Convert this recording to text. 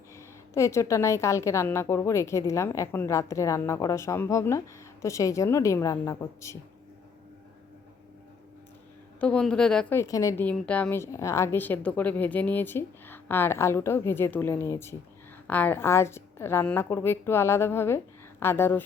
তো এঁচোড়টা নাই কালকে রান্না করব, রেখে দিলাম। এখন রাত্রে রান্না করা সম্ভব না, তো সেই জন্য ডিম রান্না করছি। তো বন্ধুরা দেখো, এখানে ডিমটা আমি আগে সেদ্ধ করে ভেজে নিয়েছি আর আলুটাও ভেজে তুলে নিয়েছি। আর আজ রান্না করব একটু আলাদাভাবে, আদা রসুন।